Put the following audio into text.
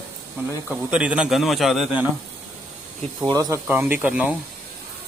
मतलब ये कबूतर इतना गंद मचा देते हैं ना कि थोड़ा सा काम भी करना हो।